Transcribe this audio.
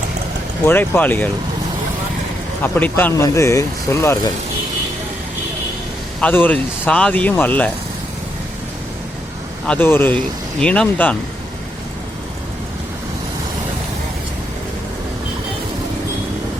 உழைப்பாளிகள் அப்படித்தான் சொல்வார்கள். அது ஒரு சாதியும் அல்ல, அது ஒரு இனம்தான்.